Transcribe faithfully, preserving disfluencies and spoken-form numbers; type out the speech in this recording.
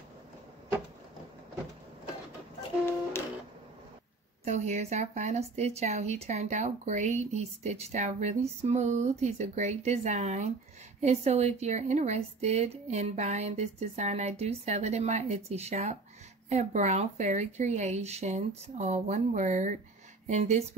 So here's our final stitch out. He turned out great. He stitched out really smooth. He's a great design. And so if you're interested in buying this design, I do sell it in my Etsy shop at Brown Fairy Creations, all one word. And this